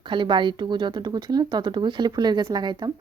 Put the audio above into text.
খালি বাড়িটুকু যতটুকু ছিল ততটুকুই খালি ফুলের গাছ লাগাইতাম।